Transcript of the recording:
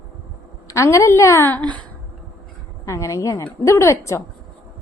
അങ്ങനല്ല, അങ്ങനെങ്കി അങ്ങനെ. ഇതിവിടെ വെച്ചോ.